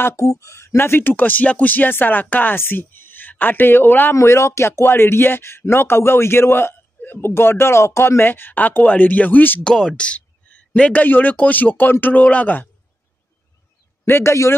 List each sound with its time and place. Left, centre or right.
0.0 s speech: left
4.1 s speech: left
9.6 s speech: centre
14.0 s speech: left